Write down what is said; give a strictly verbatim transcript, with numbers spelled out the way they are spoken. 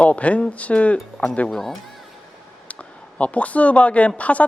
어, 벤츠 안 되고요. 어, 폭스바겐 파사트.